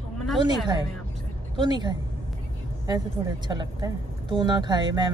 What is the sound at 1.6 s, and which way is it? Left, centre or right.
Speech, centre.